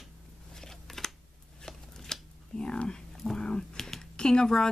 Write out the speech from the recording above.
Yeah, wow. King of Rods.